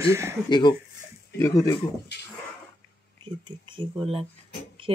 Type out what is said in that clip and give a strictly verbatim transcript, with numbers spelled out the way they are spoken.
देखो देखो देखो। देखिए गोला।